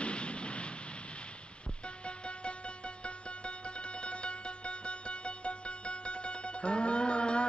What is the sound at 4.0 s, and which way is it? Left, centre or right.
Music, left.